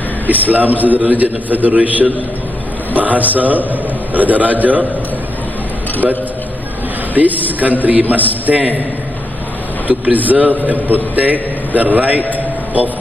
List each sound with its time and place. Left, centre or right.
0.3 s a man's voice: right
7.2 s a man's voice: right
9.8 s a man's voice: right